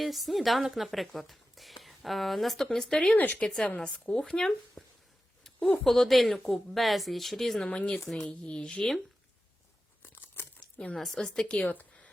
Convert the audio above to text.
Сніданок, наприклад. Наступні сторіночки — це в нас кухня. У холодильнику безліч різноманітної їжі. І у нас ось такі от.